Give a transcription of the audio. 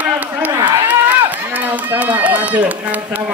6 sama. 6 sama masuk, 6 sama.